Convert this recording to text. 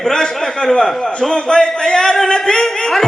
ભ્રષ્ટ કરવા શું કોઈ તૈયાર નથી? અરે.